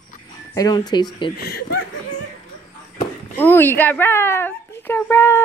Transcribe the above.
I don't taste good. Ooh, you got robbed. You got robbed.